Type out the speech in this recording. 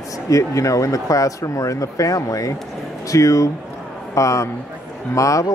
You know, in the classroom or in the family, to model.